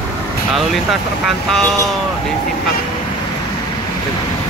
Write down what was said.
Lalu lintas terpantau di simpang.